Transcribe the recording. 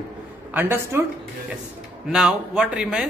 Understood? Yes. Now what remains?